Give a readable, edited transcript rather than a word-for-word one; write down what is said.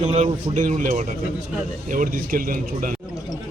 కెమెరాలు కూడా ఫుటేజ్ కూడా లేవట అక్కడ. ఎవరు తీసుకెళ్ళారని చూడడానికి.